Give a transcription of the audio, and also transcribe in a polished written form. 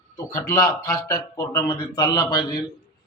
तो खटला fast track कोर्टामध्ये चालला पाहिजे.